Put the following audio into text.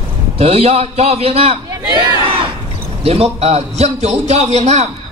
Tự do cho Việt Nam. Dân chủ cho Việt Nam.